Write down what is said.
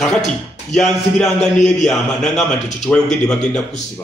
Kakati yansibiranga n'ebyama, nangamba nti ekyo kyewayogedde bagenda kusiba.